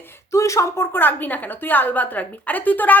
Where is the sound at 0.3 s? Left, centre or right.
Left.